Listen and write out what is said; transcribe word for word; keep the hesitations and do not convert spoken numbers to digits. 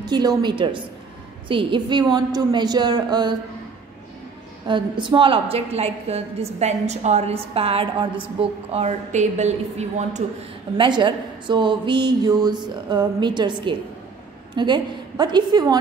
Kilometers. See, if we want to measure a, a small object like uh, this bench or this pad or this book or table, if we want to measure, so we use a meter scale. Okay, but if we want